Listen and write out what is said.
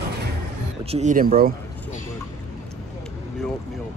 What you eating, bro? So good. Meal.